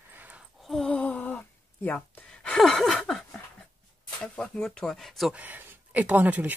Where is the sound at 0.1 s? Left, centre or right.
Right.